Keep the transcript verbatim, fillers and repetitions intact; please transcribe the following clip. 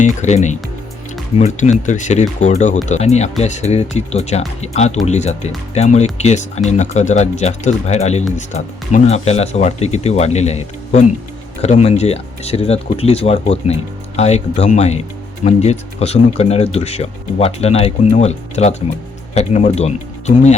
हे खरे नाही. मृत्यूनंतर शरीर कोरडं होतं आणि आपल्या शरीराची त्वचा ही आत ओढली जाते. त्यामुळे केस आणि नखं जरा जास्तच बाहेर आलेले दिसतात, म्हणून आपल्याला असं वाटते की ते वाढलेले आहेत. पण खरं म्हणजे शरीरात कुठलीच वाढ होत नाही. हा एक भ्रम आहे, म्हणजेच फसवणूक करणारे दृश्य. वाटलं ना ऐकून नवल? चला तर मग फॅक्ट नंबर दोन. तुम्ही.